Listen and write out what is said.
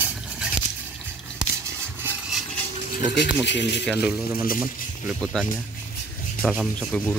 Oke, mungkin sekian dulu teman-teman liputannya. Salam sapi buru.